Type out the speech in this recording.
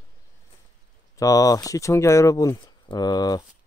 자, 시청자 여러분,